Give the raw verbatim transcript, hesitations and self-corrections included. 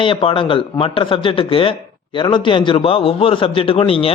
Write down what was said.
பாடங்கள் மற்ற சப்ஜெக்ட்டுக்கு இரநூத்தி அஞ்சு ரூபாய் ஒவ்வொரு சப்ஜெக்ட்டுக்கும் நீங்கள்.